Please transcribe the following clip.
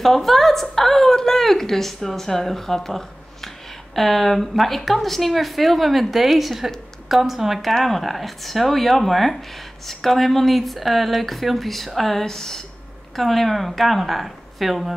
Van wat? Oh, wat leuk! Dus dat was wel heel grappig. Maar ik kan dus niet meer filmen met deze kant van mijn camera. Echt zo jammer. Dus ik kan helemaal niet leuke filmpjes. Ik kan alleen maar met mijn camera filmen.